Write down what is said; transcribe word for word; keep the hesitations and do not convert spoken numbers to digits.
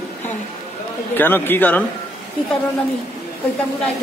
হ্যাঁ। কেন, কি কারণ? কি কারণ আমি ওইটা।